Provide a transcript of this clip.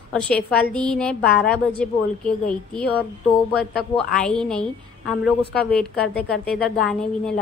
और शेफाली ने 12 बजे बोल के गई थी और 2 बजे तक वो आई नहीं। हम लोग उसका वेट करते करते इधर गाने वीने।